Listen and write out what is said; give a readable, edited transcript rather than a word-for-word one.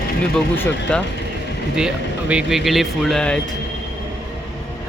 तुम्ही बघू शकता, इथे वेगवेगळे फुलं आहेत.